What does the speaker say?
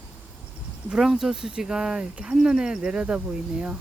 물왕저수지가 이렇게 한눈에 내려다 보이네요.